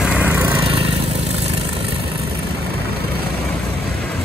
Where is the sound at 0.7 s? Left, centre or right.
Right.